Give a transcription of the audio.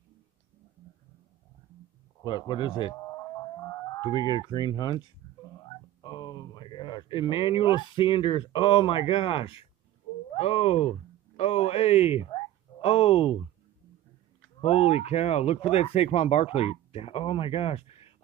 What is it? Do we get a Kareem Hunt? Oh my gosh. Emmanuel Sanders. Oh my gosh. Oh. Oh, hey. Oh. Holy cow. Look for that Saquon Barkley. Oh my gosh.